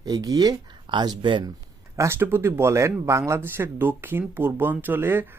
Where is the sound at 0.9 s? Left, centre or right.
Right.